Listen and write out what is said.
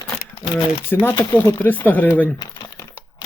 Ціна такого 300 гривень.